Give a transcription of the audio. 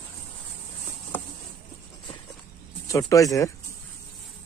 ছোট্ট হয়েছে।